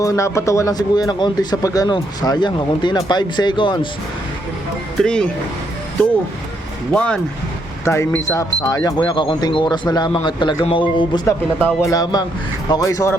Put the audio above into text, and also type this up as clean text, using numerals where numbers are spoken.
Napatawa lang si kuya ng konti sa pag ano. Sayang, konti na. 5 seconds. 3, 2, 1. Time is up. Sayang kuya, kakunting oras na lamang at talagang mauubos na. Pinatawa lamang. Okay, so.